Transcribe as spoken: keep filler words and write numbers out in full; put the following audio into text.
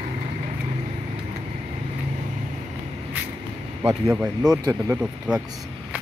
But we have a lot and a lot of trucks.